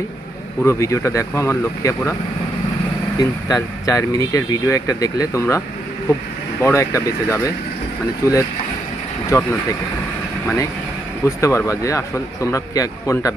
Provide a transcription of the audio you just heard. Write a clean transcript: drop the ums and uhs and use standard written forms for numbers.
পুরো ভিডিওটা দেখো আমার লক্ষ্মীয়াপুরা 3-4 মিনিটের ভিডিও একটা দেখলে তোমরা খুব বড় একটা বেঁচে যাবে, মানে চুলের যত্ন থেকে, মানে বুঝতে পারবা যে আসল তোমরা কোনটা।